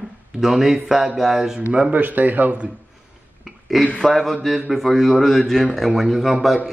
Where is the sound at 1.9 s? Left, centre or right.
Right.